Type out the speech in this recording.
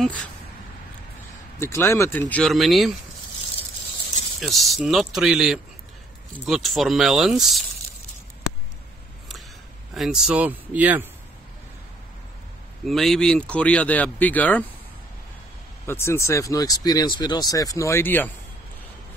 The climate in Germany is not really good for melons. And so, yeah, maybe in Korea they are bigger, but since I have no experience with those, I have no idea.